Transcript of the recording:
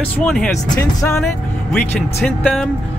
This one has tints on it. We can tint them.